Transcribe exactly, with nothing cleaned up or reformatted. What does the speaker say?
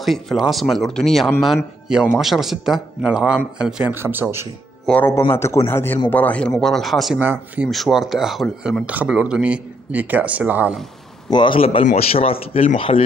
في العاصمة الأردنية عمان يوم عشرة ستة من العام ألفين وخمسة وعشرين. وربما تكون هذه المباراة هي المباراة الحاسمة في مشوار تأهل المنتخب الأردني لكأس العالم. وأغلب المؤشرات للمحللين.